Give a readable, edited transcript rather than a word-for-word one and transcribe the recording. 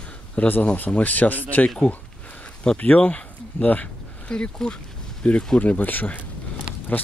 Разогнался. Мы сейчас чайку попьем. Да. Перекур. Перекур небольшой.